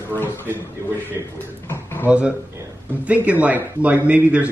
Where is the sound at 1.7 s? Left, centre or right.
Left.